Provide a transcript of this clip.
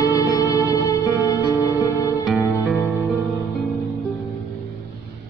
(no speech)